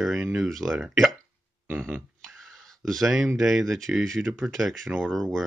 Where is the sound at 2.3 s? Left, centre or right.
Centre.